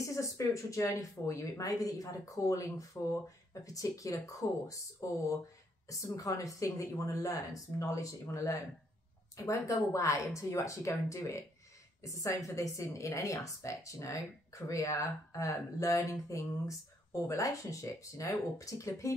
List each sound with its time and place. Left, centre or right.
0.0 s speech: left